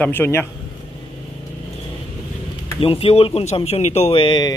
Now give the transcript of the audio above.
Consumption niya. Yung fuel consumption nito eh.